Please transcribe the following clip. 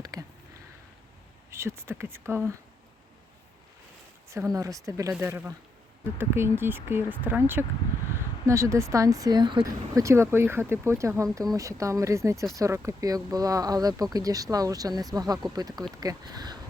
Таке. Що це таке цікаве? Це воно росте біля дерева. Тут такий індійський ресторанчик на ЖД станції. Хотіла поїхати потягом, тому що там різниця 40 копійок була, але поки дійшла, вже не змогла купити квитки.